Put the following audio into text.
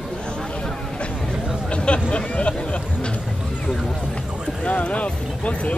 Não, você.